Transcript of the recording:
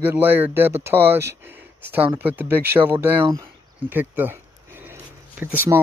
Good layer of debitage. It's time to put the big shovel down and pick the small